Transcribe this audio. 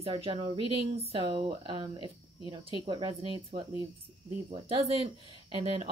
These are general readings, so if you know, take what resonates, what leaves, leave what doesn't. And then